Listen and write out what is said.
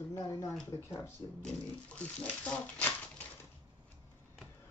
99 for the Caps, Yevgeny Kuznetsov.